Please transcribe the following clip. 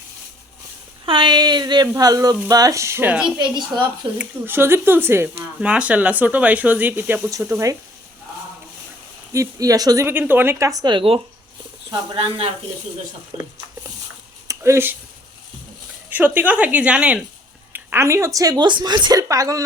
হায় রে ভালোবাসা। সজীব এডি সব সজীব তুলছে। সজীব তুলছে, মাশাল্লাহ। ছোট ভাই সজীব, ইতি আপু ছোট ভাই। ইয়া সজীবে কিন্তু অনেক কাজ করে গো। সব রান্নার থেকে শুরু করে সব করে। ইস, সত্যি কথা কি জানেন, আমি হচ্ছে গোস মাছের পাগল।